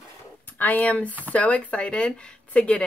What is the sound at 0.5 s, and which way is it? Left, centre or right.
Speech, left.